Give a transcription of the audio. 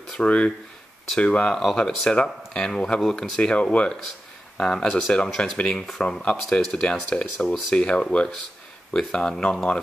Through to I'll have it set up and we'll have a look and see how it works. As I said, I'm transmitting from upstairs to downstairs, so we'll see how it works with non-line of